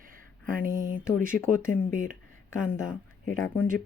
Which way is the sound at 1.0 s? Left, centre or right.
Centre.